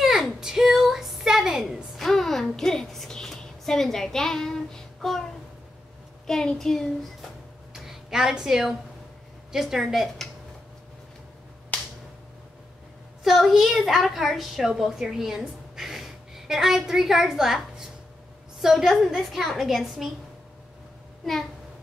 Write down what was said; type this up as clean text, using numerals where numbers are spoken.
And 2 sevens. Oh, I'm good at this game. Sevens are down. Corah, got any twos? Got a 2. Just earned it. So he is out of cards. Show both your hands. And I have 3 cards left. So doesn't this count against me? Nah.